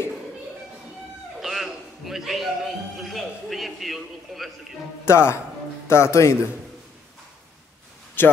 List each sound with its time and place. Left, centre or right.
1.4 s a man's voice: centre
5.0 s a man's voice: left
8.2 s a man's voice: left